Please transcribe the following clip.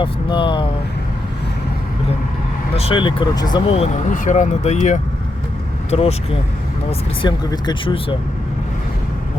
Блін, на Шелі, коротше, замовлення, ніхера не дає. Трошки на Воскресенку відкачуся.